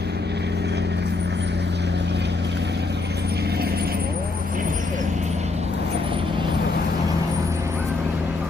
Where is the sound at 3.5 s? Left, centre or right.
Right.